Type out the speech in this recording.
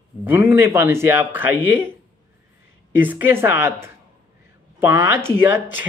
गुनगुने पानी से आप खाइए। इसके साथ 5 या 6।